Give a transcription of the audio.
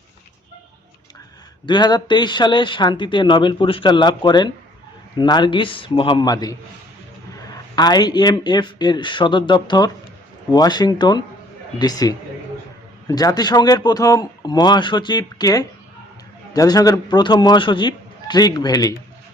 2023 সালে শান্তিতে নোবেল পুরস্কার লাভ করেন নার্গিস মোহাম্মাদি। আইএমএফ এর সদর দপ্তর ওয়াশিংটন ডিসি। জাতিসংঘের প্রথম মহাসচিব কে? জাতিসংঘের প্রথম মহাসচিব ট্রিগভে লি।